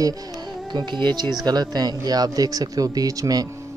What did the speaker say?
क्योंकि ये चीज़ गलत है। ये आप देख सकते हो बीच में।